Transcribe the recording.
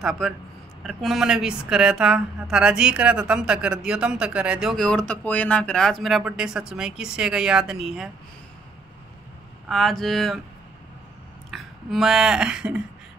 था पर। अर कुण मन्ने विश करे था, थारा जी करे तो तम तो कर दियो, तम तो करे दोगे, और तो कोई ना करे। आज मेरा बर्थडे सच में किसे का याद नहीं है। आज मैं।